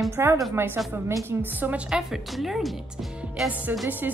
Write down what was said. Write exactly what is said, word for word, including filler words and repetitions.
I'm proud of myself for making so much effort to learn it. Yes, so this is.